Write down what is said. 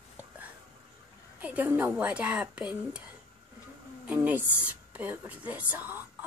I don't know what happened. And I spilled this all.